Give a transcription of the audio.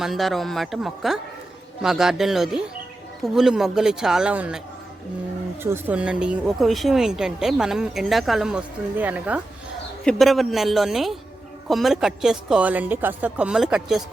మందారం అన్నమాట మొక్క మా గార్డెన్లోది. పువ్వులు మొగ్గలు చాలా ఉన్నాయి. చూస్తుండండి. ఒక విషయం ఏంటంటే మనం ఎండాకాలం వస్తుంది అనగా ఫిబ్రవరి నెలలోనే కొమ్మలు కట్ చేసుకోవాలండి. కాస్త కొమ్మలు కట్.